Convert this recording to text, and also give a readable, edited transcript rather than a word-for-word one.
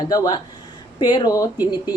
Ginagawa. Pero tinitiyak